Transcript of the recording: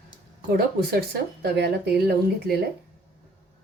थोडं पुसटसं तव्याला तेल लावून घेतलेलं आहे.